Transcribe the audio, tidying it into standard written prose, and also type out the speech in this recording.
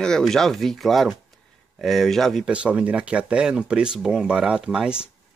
Eu já vi, claro. Eu já vi pessoal vendendo aqui até num preço bom, barato, mas